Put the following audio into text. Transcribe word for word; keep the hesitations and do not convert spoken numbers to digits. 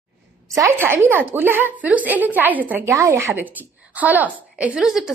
ساعتها امينه هتقول لها فلوس إيه اللي انت عايزه ترجعها يا حبيبتي؟ خلاص الفلوس دي.